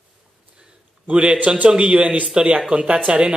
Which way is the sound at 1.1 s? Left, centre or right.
Right.